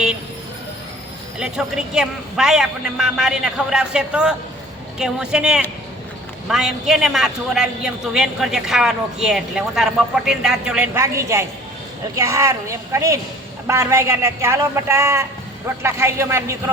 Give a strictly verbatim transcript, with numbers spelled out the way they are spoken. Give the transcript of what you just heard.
એટલે છોકરી કે ભાઈ આપણને માં મારીને ખવડાવશે તો કે હું છે ને માં એમ કે ને માથું ઓરાવી ગયું એમ તું વેન કરજે ખાવાનું કે, એટલે હું તારા બપોટીને દાંતિયો લઈને ભાગી જાય. એટલે કે સારું એમ કરીને બાર વાગ્યા એટલે કે હાલો બટા રોટલા ખાઈ લ્યો મારો દીકરો.